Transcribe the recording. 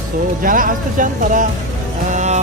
তো যারা আসতে চান তারা।